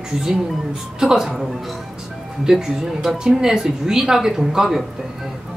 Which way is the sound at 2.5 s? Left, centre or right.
Centre.